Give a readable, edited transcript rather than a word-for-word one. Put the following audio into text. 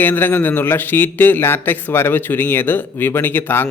കേന്ദ്രങ്ങളിൽ നിന്നുള്ള sheet latex വരവ് ചുരുങ്ങിയത് വിപണിക്ക്.